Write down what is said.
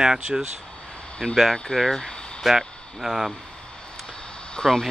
Matches in back there, back chrome.